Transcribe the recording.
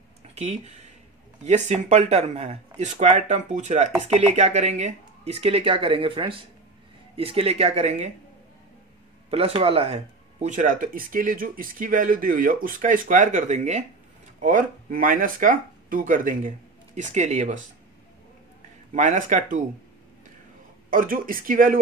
कि ये simple term है, स्क्वायर टर्म पूछ रहा है, इसके लिए क्या करेंगे, इसके लिए क्या करेंगे फ्रेंड्स, इसके लिए क्या करेंगे, प्लस वाला है पूछ रहा है, तो इसके लिए जो इसकी वैल्यू दी हुई है उसका स्क्वायर कर देंगे और माइनस का 2 कर देंगे, इसके लिए बस माइनस का 2, और जो इसकी वैल्यू।